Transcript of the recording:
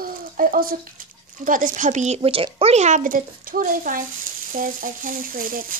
I also got this puppy, which I already have, but that's totally fine because I can trade it.